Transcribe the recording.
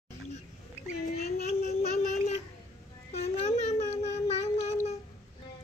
Na na na na na na na na na na na na.